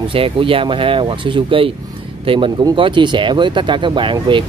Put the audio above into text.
Xe của Yamaha hoặc Suzuki. Thì mình cũng có chia sẻ với tất cả các bạn việc.